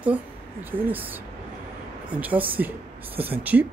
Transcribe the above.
Da, ein schönes, ein Chassis. Ist das ein Jeep?